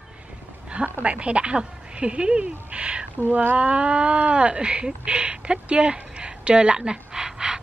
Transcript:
Đó, các bạn thấy đã không? Wow, thích chưa? Trời lạnh nè.